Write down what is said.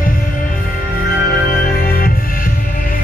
(no speech)